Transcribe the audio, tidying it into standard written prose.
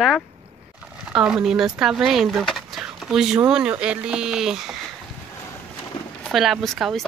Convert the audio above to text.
Ó, meninas, tá vendo? O Júnior, ele foi lá buscar o